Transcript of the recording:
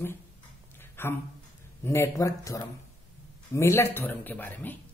हम network theorem, Miller theorem के बारे में।